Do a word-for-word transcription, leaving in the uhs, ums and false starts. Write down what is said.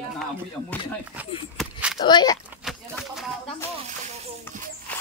Naamoy-amoy ay. Kawaya.